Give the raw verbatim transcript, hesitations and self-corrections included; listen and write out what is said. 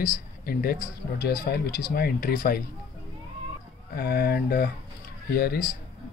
Is index dot J S file, which is my entry file, and uh, here is.